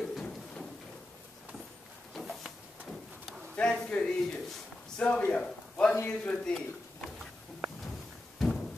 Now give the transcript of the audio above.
Thanks, good Egypt. Sylvia, what news with thee?